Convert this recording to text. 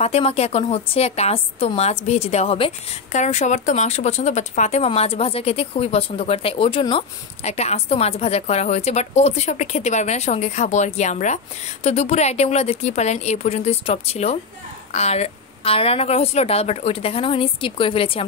ফাতেমাকে এখন হচ্ছে একটা আস্ত মাছ ভেজে দেওয়া হবে, কারণ সবার তো মাংস পছন্দ, বাট ফাতেমা মাছ ভাজা খেতে খুবই পছন্দ করে, তাই ওর জন্য একটা আস্ত মাছ ভাজা করা হয়েছে। বাট ও তো সবটা খেতে পারবে না, সঙ্গে খাবো আর কি আমরা। তো দুপুরের আইটেমগুলো দেখতেই পারলেন, এ পর্যন্ত স্টপ ছিল। আর আর রান্না করা হয়েছিল ডাল, বাট ওইটা দেখানো হয়নি, স্কিপ করে ফেলেছি।